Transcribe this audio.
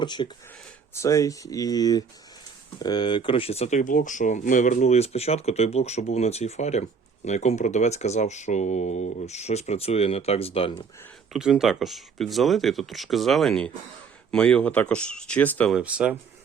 Цей і. Коротше, це той блок, що ми вернули спочатку, той блок, що був на цій фарі, на якому продавець казав, що щось працює не так з дальнім. Тут він також підзалитий, тут трошки зелені. Ми його також чистили, все.